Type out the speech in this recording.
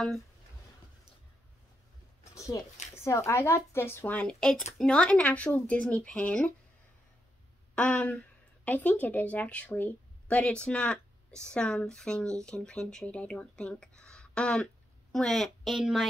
Okay, so I got this one. It's not an actual Disney pin. I think it is actually, but it's not something you can pin trade, I don't think. When in my